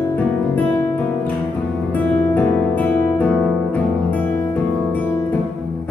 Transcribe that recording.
(no speech)